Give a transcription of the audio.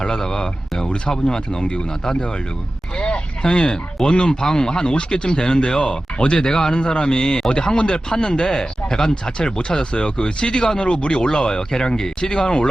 가려다가 우리 사부님한테 넘기고 나 딴 데 가려고. 형님, 원룸 방 한 50개쯤 되는데요. 어제 내가 아는 사람이 어디 한 군데를 팠는데 배관 자체를 못 찾았어요. 그 CD관으로 물이 올라와요. 계량기 CD관으로.